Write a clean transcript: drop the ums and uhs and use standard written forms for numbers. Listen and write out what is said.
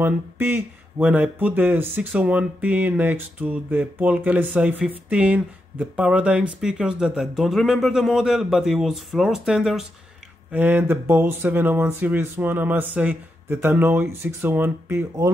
601P. When I put the 601P next to the Polk LSI 15, the Paradigm speakers that I don't remember the model, but it was floor standards, and the Bose 701 Series 1, I must say the Tannoy 601P